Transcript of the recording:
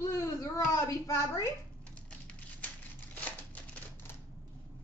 Blues, Robby Fabbri.